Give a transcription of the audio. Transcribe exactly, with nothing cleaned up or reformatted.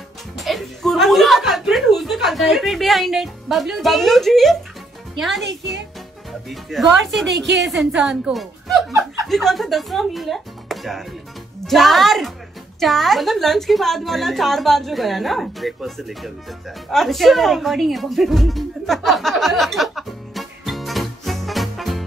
It's kurmura. Culprit, who's the culprit? Culprit behind it, Bablu ji. Bablu ji, यहाँ देखिए, गौर से देखिए इस इंसान को। ये कौन सा दसवां मील है? चार। चार चार मतलब लंच के बाद वाला चार बार जो गया ना, ब्रेकफास्ट से लेकर अभी तक चार। अच्छा रिकॉर्डिंग है बबलू।